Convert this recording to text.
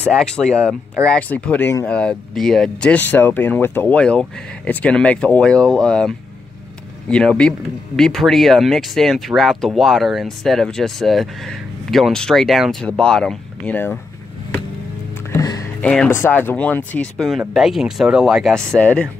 Actually putting the dish soap in with the oil, it's going to make the oil, you know, be pretty mixed in throughout the water instead of just going straight down to the bottom, you know. And besides the 1 teaspoon of baking soda, like I said,